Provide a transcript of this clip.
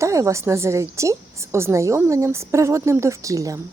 Вітаю вас на занятті з ознайомленням з природним довкіллям.